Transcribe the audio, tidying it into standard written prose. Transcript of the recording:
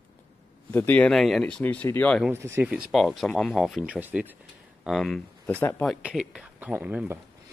The DNA and its new CDI. Who wants to see if it sparks? I'm half interested. Does that bike kick? I can't remember.